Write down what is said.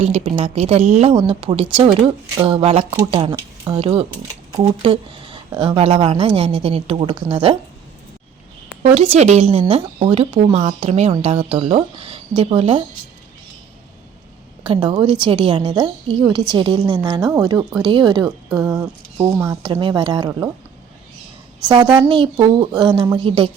പിണ്ണാക്ക് ഇതെല്ലാം ഒന്ന് പൊടിച്ച ഒരു വളക്കൂട്ടാണ്, ഒരു കൂട്ട് വളമാണ് ഞാനിതിനിട്ട് കൊടുക്കുന്നത്. ഒരു ചെടിയിൽ നിന്ന് ഒരു പൂ മാത്രമേ ഉണ്ടാകത്തുള്ളൂ. ഇതേപോലെ കണ്ടോ, ഒരു ചെടിയാണിത്. ഈ ഒരു ചെടിയിൽ നിന്നാണ് ഒരേ ഒരു പൂ മാത്രമേ വരാറുള്ളൂ. സാധാരണ ഈ പൂ നമുക്ക് ഈ